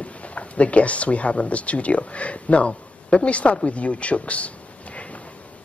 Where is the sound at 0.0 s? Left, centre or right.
Left.